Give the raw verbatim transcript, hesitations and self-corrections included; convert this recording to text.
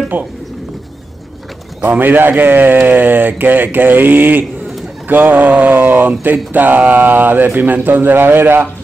Pues mira que, que, que ir con tinta de pimentón de la Vera.